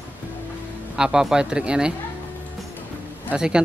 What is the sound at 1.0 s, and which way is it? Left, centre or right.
Speech, centre.